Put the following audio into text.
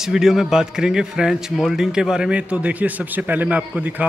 इस वीडियो में बात करेंगे फ्रेंच मोल्डिंग के बारे में। तो देखिए, सबसे पहले मैं आपको दिखा